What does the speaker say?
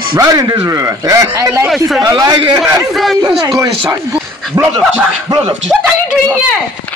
Right in this river. I like it. I like it. Let's go inside. Blood of Jesus. Blood of Jesus. What are you doing here?